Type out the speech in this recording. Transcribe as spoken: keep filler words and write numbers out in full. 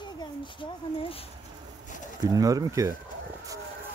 Gelmişler hani. Bilmiyorum ki.